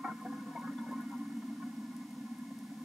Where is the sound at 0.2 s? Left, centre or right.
Centre.